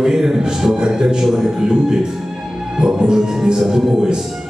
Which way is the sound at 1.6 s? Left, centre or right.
Centre.